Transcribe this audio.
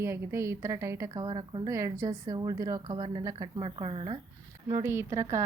ಆಗಿದೆ. ಈ ಥರ ಟೈಟಾಗಿ ಕವರ್ ಹಾಕ್ಕೊಂಡು ಎಡ್ಜಸ್ ಉಳಿದಿರೋ ಕವರ್ನೆಲ್ಲ ಕಟ್ ಮಾಡ್ಕೊಳ್ಳೋಣ. ನೋಡಿ, ಈ ಥರ.